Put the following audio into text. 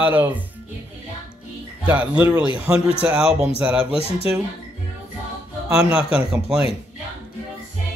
Out of, God, literally hundreds of albums that I've listened to, I'm not going to complain.